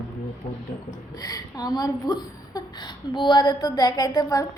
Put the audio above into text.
বুয়া পর্দা করে। আমার বুয়ারে তো দেখাইতে পারত।